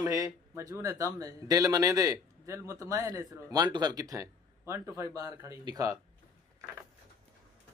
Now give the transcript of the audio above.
है। मजून दम है। दिल मनेंदे? दिल मुतमईन है सरो। 125 कित्थे है? 125 बाहर खड़ी। दिखा।